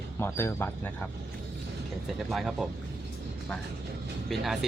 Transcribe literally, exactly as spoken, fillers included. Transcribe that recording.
มอเตอร์บัสนะครับโอเคเสร็จเรียบร้อยครับผม มา บิน RC.